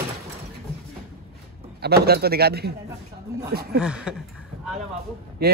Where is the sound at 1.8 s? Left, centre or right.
Right.